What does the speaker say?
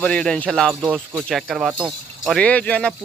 Rate इंशाल्लाह आप दोस्त को चेक करवाता हूँ। और ये जो है ना।